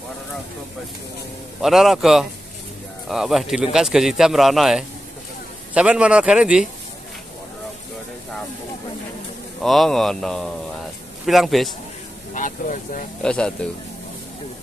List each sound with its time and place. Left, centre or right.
1.6 s speech: centre
9.6 s speech: centre
12.4 s speech: left
13.2 s speech: centre